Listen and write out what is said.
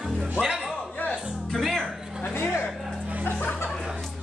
Devin! Oh, yes! Come here! I'm here!